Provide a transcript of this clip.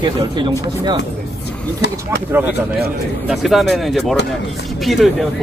10개 정도 하시면 임팩이 정확히 들어가잖아요. 자, 그 다음에는 이제 뭐라냐, 이 깊이를.